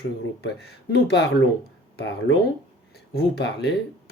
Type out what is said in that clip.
Групи. Nous parlons, parlons. Vous parlez.